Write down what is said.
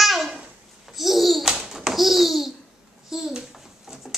He.